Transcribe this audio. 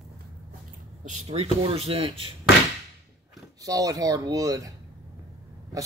It's 3/4 inch solid hardwood. I